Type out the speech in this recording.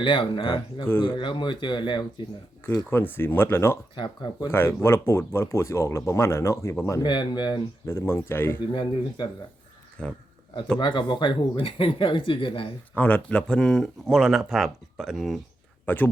แล้วนะ ครับ แล้วคือแล้วเมื่อเจอแล้วจริงนะ คือคนสิหมดแล้วเนาะ ครับครับคน ใครวรปูดวรปูดสิออกแล้วประมาณนั้นเนาะคือประมาณนั้น แม่นแม่น เหลือแต่เมืองใจ ก็สิแม่นอยู่จังซั่นล่ะ ครับ อาตมาก็บ่ค่อยฮู้เป็นหยังจังซี่ก็ได้ เอาแล้วเพิ่นมรณภาพอันปัจจุ